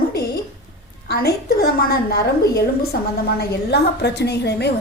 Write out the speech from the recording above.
அனைத்து விதமான நரம்பு எலும்பு சம்பந்தமான எல்லா பிரச்சனைகளையுமே.